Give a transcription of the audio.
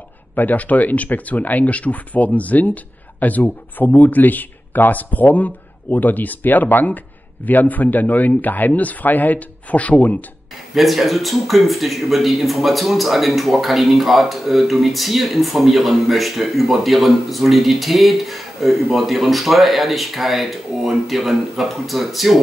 Bei der Steuerinspektion eingestuft worden sind, also vermutlich Gazprom oder die Sberbank, werden von der neuen Geheimnisfreiheit verschont. Wer sich also zukünftig über die Informationsagentur Kaliningrad Domizil informieren möchte, über deren Solidität, über deren Steuerehrlichkeit und deren Reputation,